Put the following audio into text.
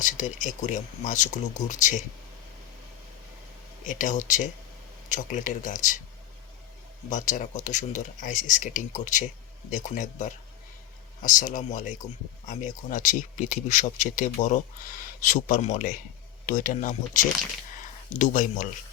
মাছেদের অ্যাকুরিয়াম, মাছগুলো ঘুরছে। এটা হচ্ছে চকলেটের গাছ। বাচ্চারা কত সুন্দর আইস স্কেটিং করছে, দেখুন একবার। আসসালামু আলাইকুম, আমি এখন আছি পৃথিবীর সবচেয়ে বড় সুপার মলে। তো এটার নাম হচ্ছে দুবাই মল।